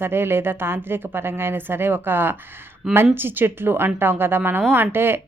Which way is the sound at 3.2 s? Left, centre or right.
Right.